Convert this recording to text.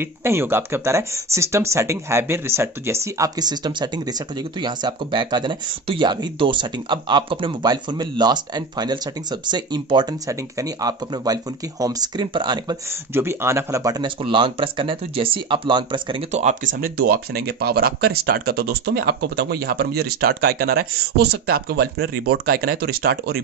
नहीं होगा। आपको बता रहा है system setting have been reset. तो जैसे ही आपकी system setting reset हो जाएगी तो यहाँ से आपको बैक आ जाना है। तो ये आ गई दो सेटिंग। अब आपको अपने मोबाइल फोन में last and final setting, सबसे इंपॉर्टेंट सेटिंग करनी है। आपको अपने मोबाइल फोन की होम स्क्रीन पर आने के बाद जो भी आना वाला बटन है इसको लॉन्ग प्रेस करना है। तो जैसे ही आप लॉन्ग प्रेस करेंगे तो आपके सामने दो ऑप्शन आएंगे, पावर ऑफ का, रिस्टार्ट का। तो दोस्तों मैं आपको बताऊंगा यहाँ पर मुझे रिस्टार्ट का आइकन आ रहा है, हो सकता है आपके मोबाइल फोन में रिबूट का आइकन है, तो रिस्टार्ट और